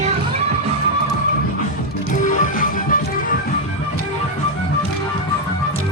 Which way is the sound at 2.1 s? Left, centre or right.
Left.